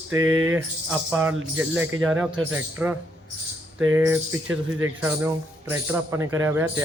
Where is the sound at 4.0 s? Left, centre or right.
Centre.